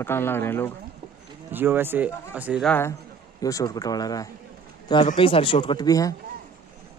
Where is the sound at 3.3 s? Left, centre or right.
Centre.